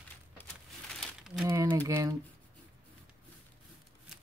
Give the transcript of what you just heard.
And again,